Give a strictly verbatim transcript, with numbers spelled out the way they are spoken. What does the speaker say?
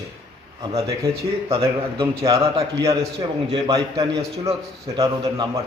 আমরা দেখেছি তাদের একদম চেহারাটা ক্লিয়ার এসছে এবং যে বাইকটা নিয়ে এসেছিলো সেটার ওদের নাম্বার।